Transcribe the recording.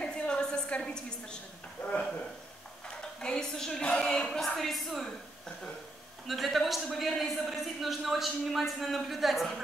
Хотела вас оскорбить, мистер Шедоу. Я не сужу людей, я просто рисую. Но для того, чтобы верно изобразить, нужно очень внимательно наблюдать.